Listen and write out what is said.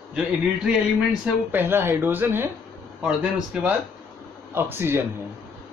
जो एडिटरी एलिमेंट्स है वो पहला हाइड्रोजन है और then उसके बाद ऑक्सीजन है।